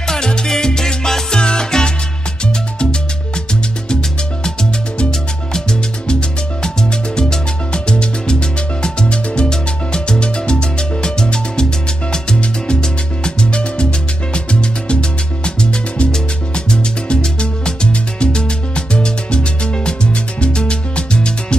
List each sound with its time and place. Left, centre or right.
0.0 s salsa music: centre
5.5 s music: centre